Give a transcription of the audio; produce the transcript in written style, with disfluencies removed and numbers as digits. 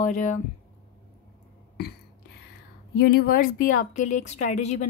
और यूनिवर्स भी आपके लिए एक स्ट्रैटेजी बना।